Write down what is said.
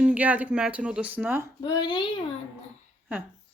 Şimdi geldik Mert'in odasına. Böyle iyi mi anne? Heh.